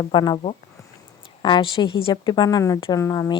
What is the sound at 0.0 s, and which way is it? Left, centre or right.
A woman's voice, centre.